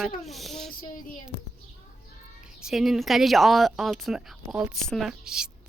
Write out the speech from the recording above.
Ama onu söyleyeyim. Senin kaleci altına.